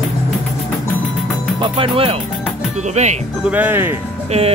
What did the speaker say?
Papai Noel, tudo bem? Tudo bem.